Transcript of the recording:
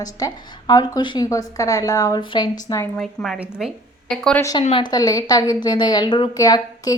ಅಷ್ಟೇ. ಅವಳ ಖುಷಿಗೋಸ್ಕರ ಎಲ್ಲ ಅವಳ ಫ್ರೆಂಡ್ಸ್ನ ಇನ್ವೈಟ್ ಮಾಡಿದ್ವಿ. ಡೆಕೋರೇಷನ್ ಮಾಡ್ತಾ ಲೇಟ್ ಆಗಿದ್ದರಿಂದ ಎಲ್ಲರೂ ಕೇಕ್.